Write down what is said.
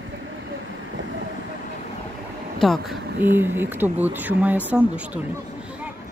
Так, и кто будет еще? Майя Санду, что ли?